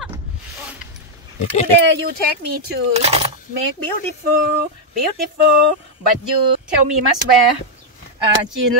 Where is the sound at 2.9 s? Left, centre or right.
Right.